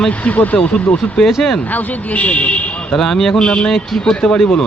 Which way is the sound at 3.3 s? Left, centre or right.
Left.